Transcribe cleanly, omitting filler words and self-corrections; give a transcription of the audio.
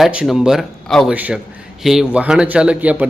Batch number आवश्यक. हे वाहन चालक या.